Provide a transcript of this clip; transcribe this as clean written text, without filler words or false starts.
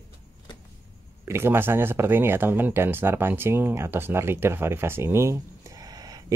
Ini kemasannya seperti ini ya teman-teman, dan senar pancing atau senar leader Varifast ini.